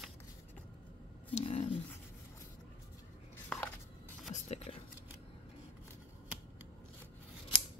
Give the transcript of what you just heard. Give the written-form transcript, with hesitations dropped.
And a sticker.